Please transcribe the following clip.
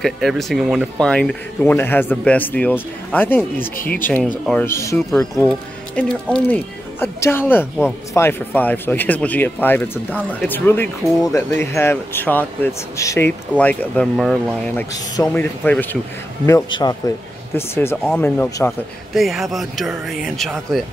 At every single one to find the one that has the best deals. I think these keychains are super cool, and they're only $1. Well, it's 5 for 5, so I guess once you get 5, it's $1. It's really cool that they have chocolates shaped like the Merlion, like so many different flavors too. Milk chocolate. This is almond milk chocolate. They have a durian chocolate.